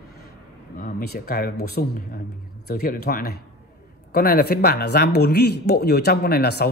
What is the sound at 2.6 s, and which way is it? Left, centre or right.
Speech, left.